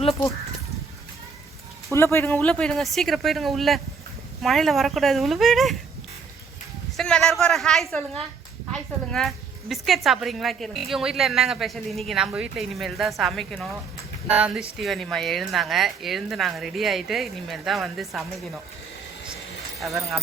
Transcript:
உள்ளே போ, உள்ளே போயிடுங்க, உள்ளே போயிடுங்க, சீக்கிரம் போயிடுங்க. உள்ளே மழையில் வரக்கூடாது, உள்ளே போயிடு. சரி, எல்லாருக்கும் ஒரு ஹாய் சொல்லுங்க, ஹாய் சொல்லுங்க. பிஸ்கெட் சாப்பிட்றீங்களா கேளுங்க. இன்னைக்கு உங்கள் வீட்டில் என்னங்க ஸ்பெஷல்? இன்னைக்கு நம்ம வீட்டில் இனிமேல் தான் சமைக்கணும். அதான் வந்து ஸ்ரீவனிமா எழுந்தாங்க. எழுந்து நாங்கள் ரெடி ஆகிட்டு இனிமேல் தான் வந்து சமைக்கணும். பாருங்க.